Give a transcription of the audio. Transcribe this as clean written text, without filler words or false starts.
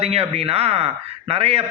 அப்படின்னா நிறைய.